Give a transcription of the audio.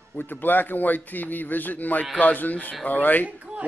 With the black and white TV visiting my cousins, all right?